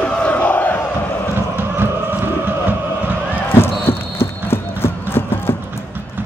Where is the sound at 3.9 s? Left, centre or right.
Left.